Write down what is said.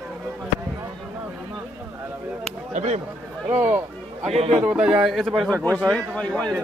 El primo. Pero aquí estoy está allá, ese parece cosa, ¿eh?